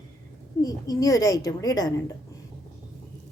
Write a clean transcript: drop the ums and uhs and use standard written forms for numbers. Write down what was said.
ഇനി ഒരു ഐറ്റം കൂടി ഇടാനുണ്ട്.